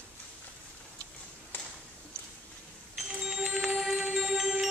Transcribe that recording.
(no speech)